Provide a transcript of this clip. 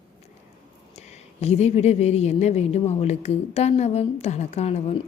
இதைவிட வேறு என்ன வேண்டும் அவளுக்கு? தன்னவன் தனக்கானவன்.